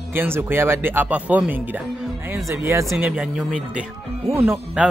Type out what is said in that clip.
Kenzo kwe yabadde aperformingira, naye nze bye yazinye byannyumidde. Wuuno.